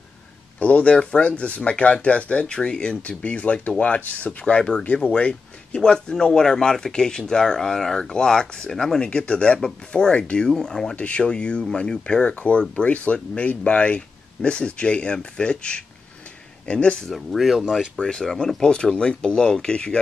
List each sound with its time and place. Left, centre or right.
0.6 s speech: left
11.0 s speech: left
17.1 s speech: centre
18.0 s speech: centre